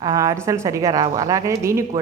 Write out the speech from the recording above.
అరిసెలు సరిగా రావు. అలాగే దీనికి కూడా.